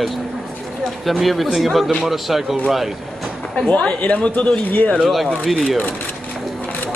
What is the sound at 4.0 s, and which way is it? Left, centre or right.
Speech, left.